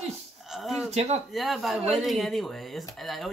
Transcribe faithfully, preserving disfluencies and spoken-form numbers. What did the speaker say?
그래서 제가 Yeah, by winning anyways. And I.